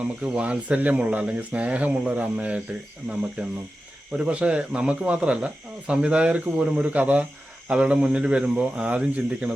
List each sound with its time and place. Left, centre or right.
0.0 s speech: right
3.1 s cricket: centre
4.2 s speech: centre